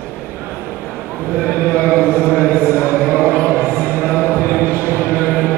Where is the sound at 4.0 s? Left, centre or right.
Right.